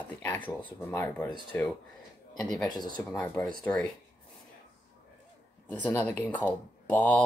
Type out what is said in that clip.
The actual Super Mario Bros. 2 and The Adventures of Super Mario Bros. 3. There's another game called Ball.